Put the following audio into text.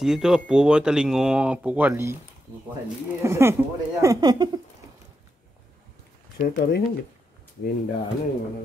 Itu apo, talingo, apo kuali? Kuali, ya, apo dia, ya? Saya tarik ni. Winda ni.